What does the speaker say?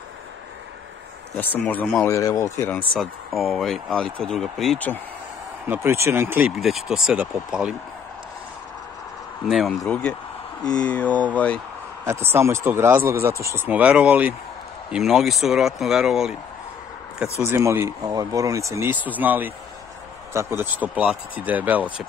Ja sam možda malo i revoltiran sad, ali to je druga priča. Napravit ću jedan klip gde ću to sve da popalim. Nemam druge. I eto, samo iz tog razloga, zato što smo verovali i mnogi su verovatno verovali. Kad su uzimali borovnice nisu znali, tako da će to platiti, debelo će.